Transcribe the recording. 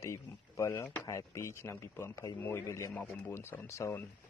ទី7 ខែ2 ឆ្នាំ2021 វេលាម៉ោង9:00។